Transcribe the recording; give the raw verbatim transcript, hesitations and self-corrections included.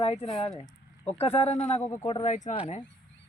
తాగిచ్చిన కాదే, ఒక్కసారన్నా నాకు ఒక కోట తాగిచ్చినా అనే.